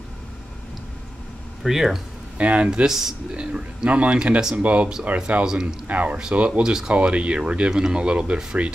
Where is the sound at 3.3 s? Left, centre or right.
Right.